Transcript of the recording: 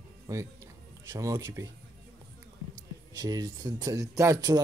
Oui, je suis vraiment occupé. J'ai des tas de choses.